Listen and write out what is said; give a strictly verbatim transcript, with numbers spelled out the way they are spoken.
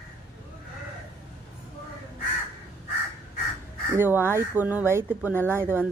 இது வாய் புண்ணு, வயிற்று புண்ணெல்லாம் இது வந்து.